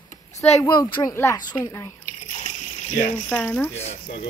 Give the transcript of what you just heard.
So they will drink less, won't they? Yes. In fairness. Yes, I